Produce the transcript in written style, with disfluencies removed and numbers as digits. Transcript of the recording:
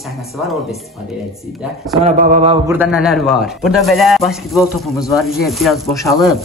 Səhnəsi var, orada istifadə edəcəyik də. Sonra baba, burada nələr var? Burada belə basketbol topumuz var. Biraz boşalıb.